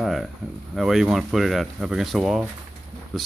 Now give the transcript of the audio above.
Alright, that way you want to put it up against the wall. The